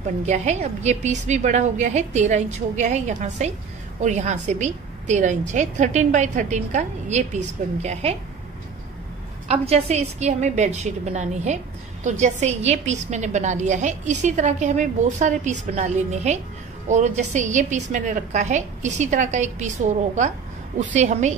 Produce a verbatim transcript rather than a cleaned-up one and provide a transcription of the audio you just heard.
बन गया है। अब ये पीस भी बड़ा हो गया है, तेरह इंच हो गया है यहाँ से, और यहाँ से भी तेरह इंच है। Thirteen by thirteen का ये पीस बन गया है। अब जैसे इसकी हमें बेडशीट बनानी है तो जैसे ये पीस मैंने बना लिया है, इसी तरह के हमें बहुत सारे पीस बना लेने हैं। और जैसे ये पीस मैंने रखा है, इसी तरह का एक पीस और होगा, उससे हमें।